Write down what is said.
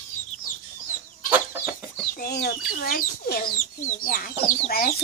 Tem outros aqui, eu vou pegar aquele que parece.